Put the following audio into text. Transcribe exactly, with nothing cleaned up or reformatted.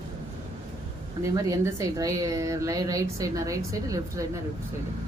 அதே மாதிரி எந்த சைடு ரை right சைடுனா right side, left சைடுனா left side.